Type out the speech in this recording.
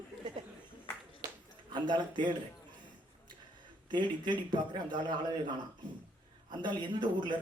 அந்த ஆளை தேடுறேன், தேடி தேடி பார்க்குறேன், அந்த ஆளை ஆளவே காணோம். அந்த ஆள் எந்த ஊரில்?